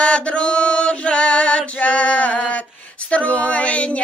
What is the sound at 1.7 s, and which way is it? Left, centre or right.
Female singing, left.